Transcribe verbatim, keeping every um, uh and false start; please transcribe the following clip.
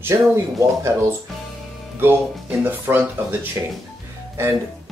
Generally, wah pedals go in the front of the chain, and